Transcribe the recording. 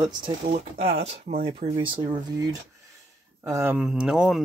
Let's take a look at my previously reviewed non